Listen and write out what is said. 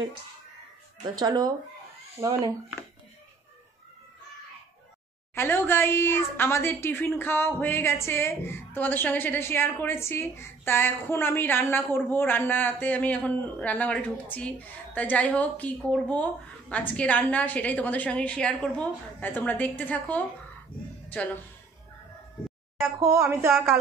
তো চলো বাবা। হ্যালো গাইস, আমাদের টিফিন খাওয়া হয়ে গেছে, তোমাদের সঙ্গে সেটা শেয়ার করেছি। তা এখন আমি রান্না করব, রান্নাতে আমি এখন রান্নাঘরে ঢুকছি। তা যাই হোক, কি করব আজকে রান্না সেটাই তোমাদের সঙ্গে শেয়ার করব, তাই তোমরা দেখতে থাকো। চলো দেখো, আমি তো কাল।